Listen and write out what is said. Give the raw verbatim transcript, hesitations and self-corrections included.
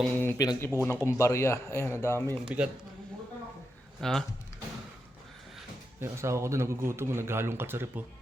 Ang pinag-ipunan kong barya. Ayan, ang dami, ang bigat. Ha? Yung asawa ko doon, nagugutom, naghalongkat sa rep, oh.